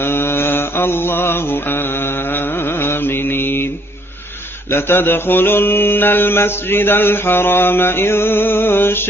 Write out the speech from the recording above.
الله آمنين. لتدخلن المسجد الحرام إن.